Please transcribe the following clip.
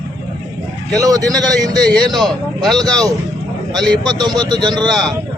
ಕೆಲವು ದಿನಗಳ ಹಿಂದೆ ಏನು ಪಹಲ್ಗಾಂವ್ ಅಲ್ಲಿ 29 ಜನರ.